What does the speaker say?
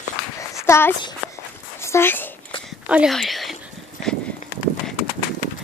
Stați, stați. Olha, olha, olha.